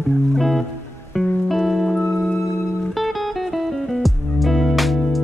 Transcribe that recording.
(no speech)